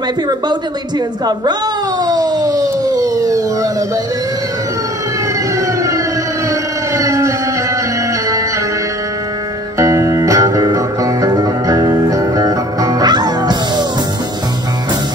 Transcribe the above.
My favorite Bo Diddley tunes called Roll Runner, Baby.